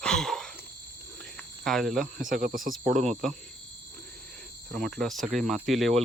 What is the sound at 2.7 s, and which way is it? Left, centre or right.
Speech, centre.